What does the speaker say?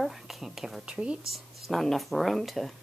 Can't give her treats. There's not enough room to.